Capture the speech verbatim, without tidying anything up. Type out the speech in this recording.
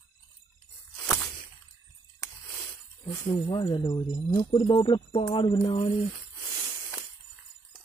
Keluar lalu dia. Ni aku di bawah pelepah tu benar ni.